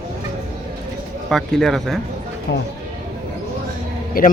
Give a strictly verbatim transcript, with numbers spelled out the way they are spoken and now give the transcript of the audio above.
পাক ক্লিয়ার আছে, হ্যাঁ? হ্যাঁ। এটা।